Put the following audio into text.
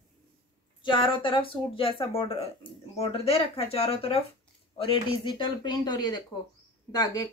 चारों तरफ सूट जैसा बॉर्डर दे रखा है चारों तरफ, और ये डिजिटल प्रिंट, और ये देखो धागे।